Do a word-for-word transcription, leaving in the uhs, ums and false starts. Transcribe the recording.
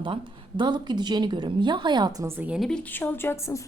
Dağılıp gideceğini görüyorum. Ya hayatınıza yeni bir kişi alacaksınız.